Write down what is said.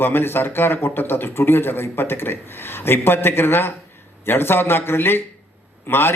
ಆಮೇಲೆ ಸರ್ಕಾರ ಕೊಟ್ಟಂಥದ್ದು ಸ್ಟುಡಿಯೋ ಜಾಗ 20 ಎಕರೆ, 20 ಎಕರೆನ 2004ರಲ್ಲಿ ಮಾರಿ.